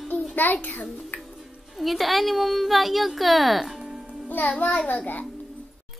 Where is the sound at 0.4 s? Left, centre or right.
Left.